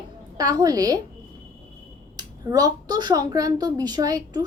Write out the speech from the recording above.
তাহলে রক্ত সংক্রান্ত বিষয় একটু।